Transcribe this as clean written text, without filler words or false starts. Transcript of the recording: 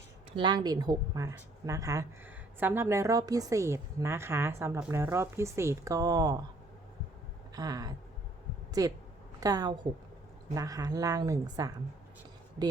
ล่างเด่น 6 มานะคะสำหรับในรอบพิเศษนะคะสำหรับในรอบพิเศษก็796 นะคะ ล่าง 13